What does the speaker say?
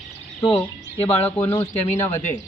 તો એ બાળકોનું સ્ટેમિના વધે.